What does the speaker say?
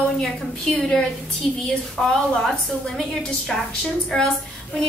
Your computer, the TV is all off, so limit your distractions, or else when you